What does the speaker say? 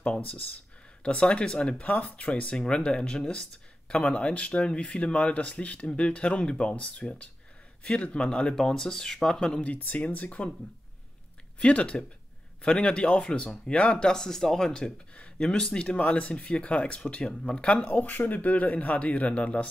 Bounces. Da Cycles eine Path Tracing Render Engine ist, kann man einstellen, wie viele Male das Licht im Bild herumgebounced wird. Viertelt man alle Bounces, spart man um die 10 Sekunden. Vierter Tipp. Verringert die Auflösung. Ja, das ist auch ein Tipp. Ihr müsst nicht immer alles in 4K exportieren. Man kann auch schöne Bilder in HD rendern lassen.